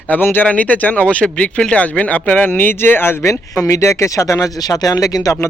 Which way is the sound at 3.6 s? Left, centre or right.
Left.